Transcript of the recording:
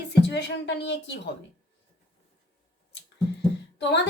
সিচুয়েশনটা নিয়ে কি হবে তোমাদের।